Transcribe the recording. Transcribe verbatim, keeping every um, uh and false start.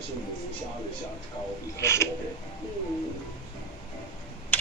是母虾的虾膏比较薄。嗯。